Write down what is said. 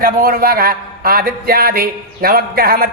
పూర్వక ఆదిత్యాది నవగ్రహ.